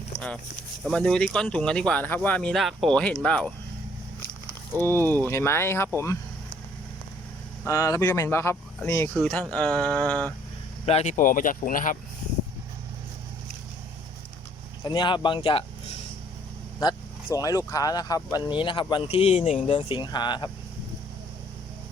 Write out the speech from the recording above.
เรามาดูที่ก้นถุงกันดีกว่านะครับ ว่ามีรากโผล่ให้เห็นเปล่า โอ้เห็นไหมครับผม ท่านผู้ชมเห็นเปล่าครับ นี่คือท่าน รากที่โผล่มาจากถุงนะครับ ตอนนี้ครับบางจะ นัดส่งให้ลูกค้านะครับ วันนี้นะครับ วันที่1เดือนสิงหาครับ